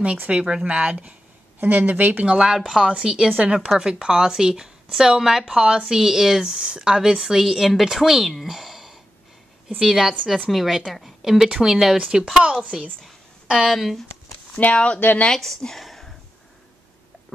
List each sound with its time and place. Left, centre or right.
0.0 s speech: right
1.6 s speech: right
2.2 s a woman's voice: centre
8.3 s a sound: centre
9.8 s a woman's voice: centre
12.0 s speech: centre
13.0 s a sound: centre
14.5 s speech: left
15.2 s speech: centre